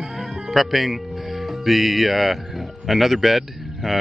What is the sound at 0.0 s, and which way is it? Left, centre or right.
Speech, centre.